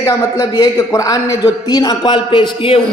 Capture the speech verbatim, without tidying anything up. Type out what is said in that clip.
का मतलब ये है कि कुरान ने जो तीन अकवाल पेश किए।